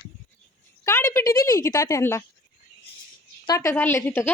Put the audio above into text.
काडीपेटी दिली की तात्यांना? तात्या चालले तिथं का?